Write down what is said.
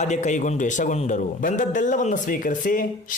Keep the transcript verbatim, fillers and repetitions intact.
ಕೈಗೊಂಡು ಯಶಗೊಂಡರು. ಬಂದದ್ದೆಲ್ಲವನ್ನು ಸ್ವೀಕರಿಸಿ.